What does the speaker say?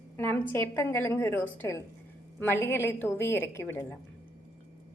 நாம் சேப்பங்கிழங்கு ரோஸ்டில் மல்லிகளை தூவி இறக்கிவிடலாம்.